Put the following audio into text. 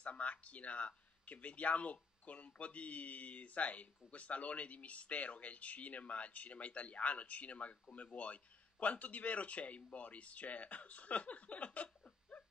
Macchina che vediamo con un po' di, sai, con quest'alone di mistero che è il cinema italiano, il cinema come vuoi. Quanto di vero c'è in Boris? Cioè.